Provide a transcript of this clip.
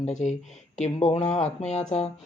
किंबहुना आत्मयाचा.